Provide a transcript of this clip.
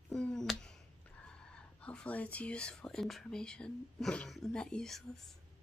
Hopefully it's useful information, not useless.